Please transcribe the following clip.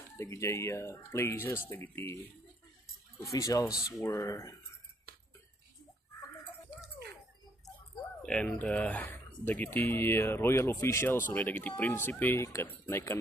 Dagiti places dagiti officials were and dagiti royal officials or dagiti prinsipe ket naikan.